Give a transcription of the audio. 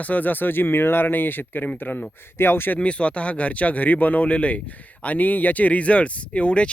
सहजासहजी मिळणार नाही आहे शेतकरी मित्रांनो. ते औषध मी स्वतः घरच्या घरी बनवलेलं आहे आणि याचे रिझल्ट्स एवढे.